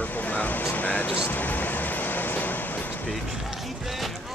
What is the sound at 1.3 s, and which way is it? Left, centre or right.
Vehicle, left.